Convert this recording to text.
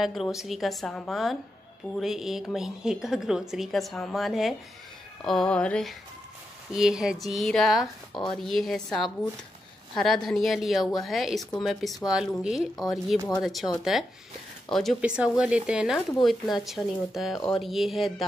Grocery का सामान, पूरे एक महीने का ग्रोसरी का सामान है। और ये है जीरा और ये है साबुत हरा धनिया लिया हुआ है, इसको मैं पिसवा लूँगी और ये बहुत अच्छा होता है। और जो पिसा हुआ लेते हैं ना तो वो इतना अच्छा नहीं होता है। और ये है।